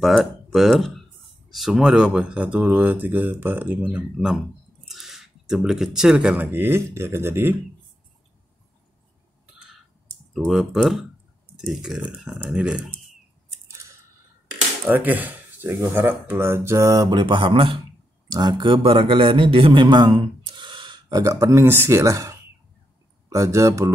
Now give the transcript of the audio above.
4 per semua ada berapa? 1, 2, 3, 4, 5, 6. 6. Kita boleh kecilkan lagi, dia akan jadi 2 per 3. Ha, ini dia. Okey, cikgu harap pelajar boleh faham lah. Ha, kebarangkalian ni dia memang agak pening sikit lah. Pelajar perlu